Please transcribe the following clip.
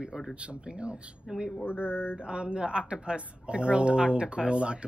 We ordered something else. And we ordered the octopus, the grilled octopus. Grilled octopus.